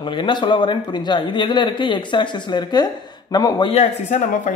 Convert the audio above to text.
உங்களுக்கு என்ன சொல்ல வரேன்னு புரிஞ்சா? இது எதில் இருக்குது? எக்ஸ் ஆக்சிஸில் இருக்குது. நம்ம ஒய் ஆக்சிஸை நம்ம ஃபைண்ட்.